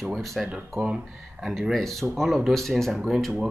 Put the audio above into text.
Yourwebsite.com, and the rest. So all of those things I'm going to